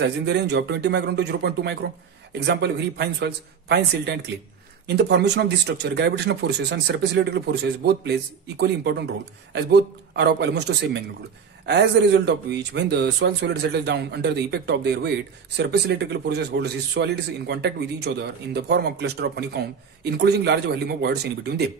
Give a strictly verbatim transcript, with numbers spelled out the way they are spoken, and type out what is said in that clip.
Size in the range of twenty micron to zero point two micron. Example, very fine soils, fine silt and clay. In the formation of this structure, gravitational forces and surface electrical forces both plays equally important role, as both are of almost the same magnitude. As a result of which, when the soil solid settles down under the effect of their weight, surface electrical forces holds these solids in contact with each other in the form of cluster of honeycomb, enclosing large volume of voids in between them.